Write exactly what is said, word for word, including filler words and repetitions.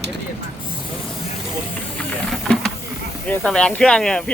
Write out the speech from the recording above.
นี่แสวงเครื่องเนี่ย